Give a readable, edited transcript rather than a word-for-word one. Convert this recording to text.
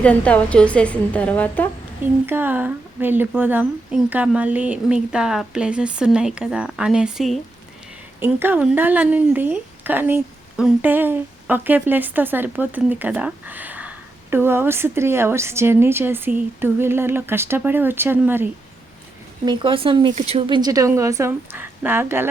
ఇదంతా చూసేసిన తర్వాత ఇంకా వెళ్ళిపోదాం, ఇంకా మళ్ళీ మిగతా ప్లేసెస్ ఉన్నాయి కదా అనేసి. ఇంకా ఉండాలనింది, కానీ ఉంటే ఒకే ప్లేస్తో సరిపోతుంది కదా. 2 hours 3 hours journey చేసి టూ వీలర్లో కష్టపడి వచ్చాను. మరి మీకోసం, మీకు చూపించడం కోసం నా గల.